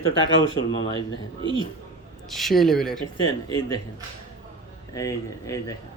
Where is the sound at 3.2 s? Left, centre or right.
Centre.